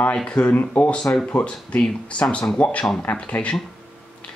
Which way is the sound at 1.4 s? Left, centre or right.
Left.